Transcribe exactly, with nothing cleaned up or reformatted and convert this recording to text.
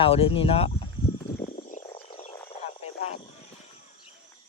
าเดี๋ยวนี้เนาะ ทางไปบ้าน